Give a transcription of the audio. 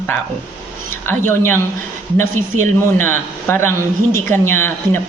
Tao. Ayaw niyang nafe-feel mo na parang hindi ka niya.